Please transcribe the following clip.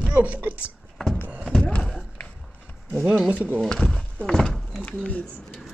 Oh, for God's sake. Ja, det. Ja, det måste gå. Oh, please.